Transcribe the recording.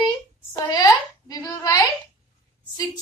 So here we will write 6.